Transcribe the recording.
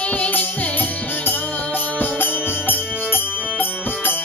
गीत सुनाऊं।